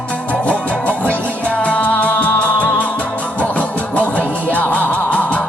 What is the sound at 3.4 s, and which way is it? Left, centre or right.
Music, left.